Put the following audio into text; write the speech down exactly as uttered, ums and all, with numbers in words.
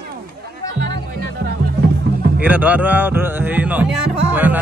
এইকেইটা দৰা ধৰা হেৰি ন? কইনা।